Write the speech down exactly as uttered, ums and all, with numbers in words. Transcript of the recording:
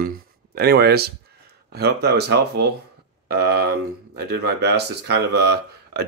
Anyways, I hope that was helpful. Um, I did my best. It's kind of a, a